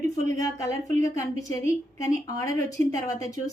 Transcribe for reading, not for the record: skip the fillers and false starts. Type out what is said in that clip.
బ్యూటిఫుల్గా, కలర్ఫుల్గా కనిపించేది. కానీ ఆర్డర్ వచ్చిన తర్వాత చూస్తే.